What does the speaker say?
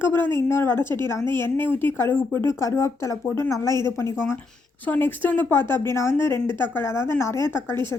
அதுக்கப்புறம் வந்து இன்னொரு வடைச்சட்டியில் வந்து எண்ணெய் ஊற்றி கடுகு போட்டு கருவேப்பிலை போட்டு நல்லா இது பண்ணிக்கோங்க. ஸோ நெக்ஸ்ட் வந்து பார்த்தோம் அப்படின்னா வந்து 2 தக்காளி, அதாவது நிறைய தக்காளி.